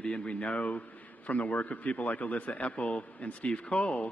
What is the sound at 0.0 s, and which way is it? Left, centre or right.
A man's voice, left.